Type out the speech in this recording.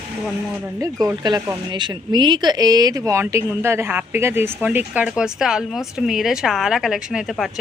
One more అండి, gold colour combination. మీకు ఏది వాంటింగ్ ఉందో అది హ్యాపీగా తీసుకోండి. ఇక్కడికి వస్తే ఆల్మోస్ట్ మీరే చాలా కలెక్షన్ అయితే పర్చేస్.